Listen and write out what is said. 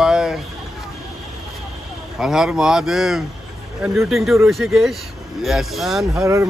Bye. Har Har Mahadev. And rooting to Rishikesh. Yes. And Har Har.